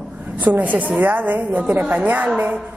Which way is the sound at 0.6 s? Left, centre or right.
Right.